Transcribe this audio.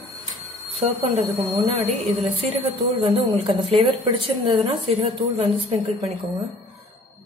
Serve பண்ணுறதுக்கு முன்னாடி இதில் சீரகத்தூள் வந்து உங்களுக்கு அந்த ஃப்ளேவர் பிடிச்சிருந்ததுன்னா சீரகத்தூள் வந்து ஸ்ப்ரிங்கிள் பண்ணிக்கோங்க.